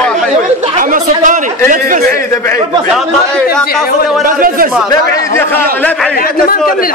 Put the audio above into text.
عم السلطاني لا تفس. بعيد بعيد. لا بعيد يا خالي، لا بعيد.